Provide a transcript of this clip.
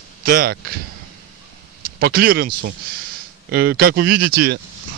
Так, по клиренсу. Как вы видите,